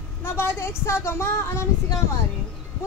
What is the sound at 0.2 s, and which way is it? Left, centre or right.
Speech, left.